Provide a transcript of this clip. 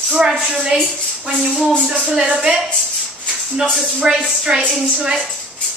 Gradually, when you're warmed up a little bit, not just race straight into it.